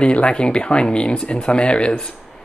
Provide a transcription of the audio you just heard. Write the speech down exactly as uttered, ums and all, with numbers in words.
Lagging behind memes in some areas.